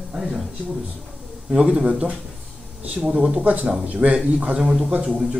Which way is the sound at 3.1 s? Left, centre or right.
Right.